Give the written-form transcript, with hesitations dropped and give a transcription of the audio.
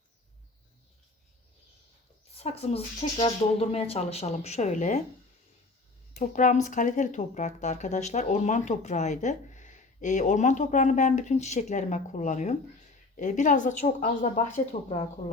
Saksımızı tekrar doldurmaya çalışalım. Şöyle. Toprağımız kaliteli topraktı arkadaşlar. Orman toprağıydı. Orman toprağını ben bütün çiçeklerime kullanıyorum. Biraz da çok az da bahçe toprağı kullanıyorum.